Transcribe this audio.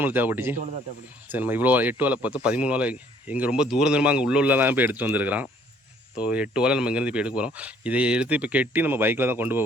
நம்மளுக்கு தேவைப்பட்டுச்சு. சரி, நம்ம இவ்வளோ 8 வாழை 10 13 வாழை எங்கே ரொம்ப தூரம் தூரமாக அங்கே உள்ள உள்ளலாம் போய் எடுத்து வந்துருக்கிறான். ஸோ 8 வாழை நம்ம இங்கேருந்து இப்போ எடுக்க போகிறோம். இதை எடுத்து இப்போ கெட்டி நம்ம பைக்கில் தான் கொண்டு போக.